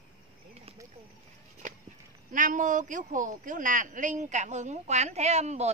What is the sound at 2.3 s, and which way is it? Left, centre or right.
Speech, right.